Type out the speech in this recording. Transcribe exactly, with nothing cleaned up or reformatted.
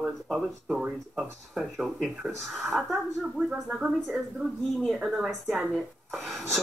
As other stories of special interest. А также будет вас знакомить с другими новостями. So.